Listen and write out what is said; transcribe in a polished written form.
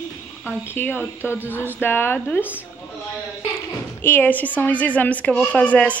Aqui, ó, todos os dados. E esses são os exames que eu vou fazer essa